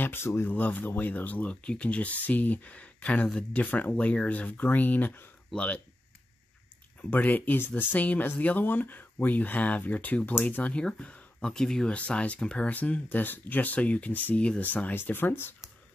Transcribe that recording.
Absolutely love the way those look. You can just see kind of the different layers of green. Love it. But it is the same as the other one, where you have your two blades on here. I'll give you a size comparison, just so you can see the size difference.